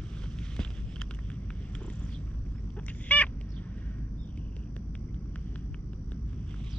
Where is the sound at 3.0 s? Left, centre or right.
Left.